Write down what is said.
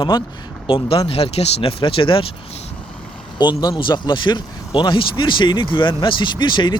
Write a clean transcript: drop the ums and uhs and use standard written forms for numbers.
Zaman ondan herkes nefret eder, ondan uzaklaşır, ona hiçbir şeyini güvenmez, hiçbir şeyini.